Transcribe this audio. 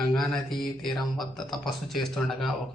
గంగానదీ తీరం వద్ద తపస్సు చేస్తుండగా ఒక.